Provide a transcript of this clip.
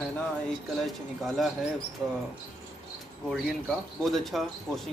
है ना एक क्लच निकाला है उसका गोल्डियन का, बहुत अच्छा।